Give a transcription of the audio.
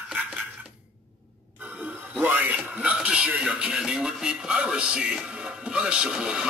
Why, not to share your candy would be piracy, punishable.